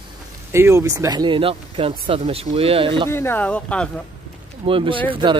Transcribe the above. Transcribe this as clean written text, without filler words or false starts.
أيوب يسمح لينا، كانت صدمة شوية. يلا خلينا وقافه. المهم باش يقدر.